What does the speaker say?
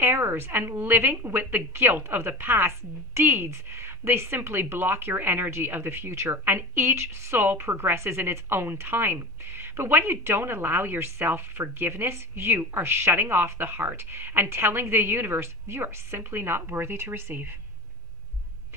Errors and living with the guilt of the past deeds, they simply block your energy of the future, and each soul progresses in its own time. But when you don't allow yourself forgiveness, you are shutting off the heart and telling the universe you are simply not worthy to receive.